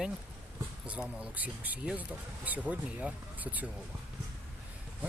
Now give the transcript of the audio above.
З вами Олексій Мусієздов, і сьогодні я соціолог. Ми